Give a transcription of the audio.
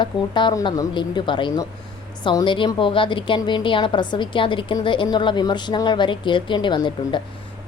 കൂട്ടാറുണ്ടെന്നും ലിന്റു പറയുന്നു. സൗന്ദര്യം പോകാതിരിക്കാൻ വേണ്ടിയാണ് പ്രസവിക്കാതിരിക്കുന്നത് എന്നുള്ള വിമർശനങ്ങൾ വരെ കേൾക്കേണ്ടി വന്നിട്ടുണ്ട്.